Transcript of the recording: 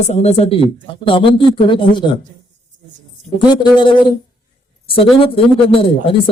सांगण्यासाठी आपण आमंत्रित करत आहोत. डुकरे परिवारावर सदैव प्रेम करणारे आणि.